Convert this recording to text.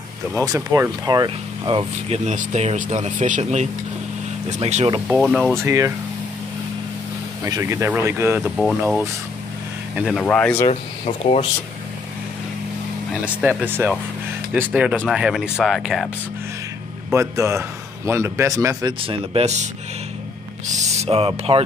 The most important part of getting the stairs done efficiently is make sure the bullnose here, make sure you get that really good, the bullnose, and then the riser, of course, and the step itself. This stair does not have any side caps, but one of the best methods and the best part.